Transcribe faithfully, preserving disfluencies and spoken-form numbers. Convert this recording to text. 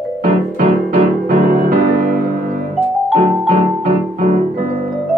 (no speech)